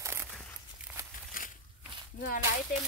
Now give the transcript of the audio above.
เหงื่อไหลเต็ม